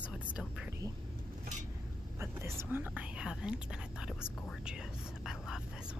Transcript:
So it's still pretty. But this one I haven't, and I thought it was gorgeous. I love this one.